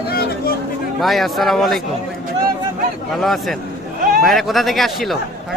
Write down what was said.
ভাই আসসালামু আলাইকুম, ভালো আছেন? ভাইরা কোথা থেকে আসছিল?